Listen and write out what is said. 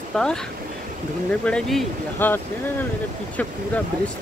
ढूंढनी पड़ेगी। यहाँ से मेरे पीछे पूरा ब्रिज।